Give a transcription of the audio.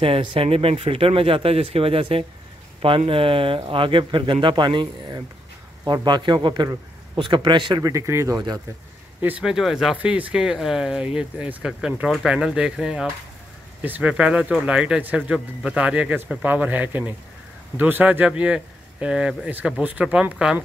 Sediment filter में जाता है, जिसकी वजह से आगे फिर गंदा पानी और बाकियों को फिर उसका प्रेशर भी डिक्रीज़ हो जाता है। इसमें जो इजाफी इसके ये इसका कंट्रोल पैनल देख रहे हैं आप, इसमें पहला तो लाइट है सिर्फ जो बता रही है कि इसमें पावर है कि नहीं। दूसरा, जब ये इसका बूस्टर पंप काम।